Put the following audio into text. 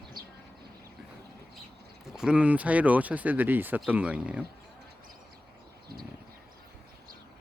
구름 사이로 철새들이 있었던 모양이에요.